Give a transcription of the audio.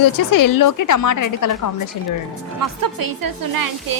ఇది వచ్చేసి ఎల్లోకి టమాటా red colour combination చూడండి. మస్తు పీసెస్ ఉన్నాయి అండ్.